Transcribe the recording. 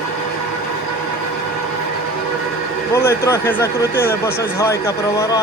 Були трохи закрутили, бо щось гайка.